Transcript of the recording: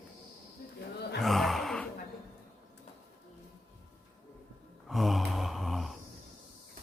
야. 아.